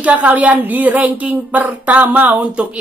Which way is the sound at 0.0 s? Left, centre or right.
Right.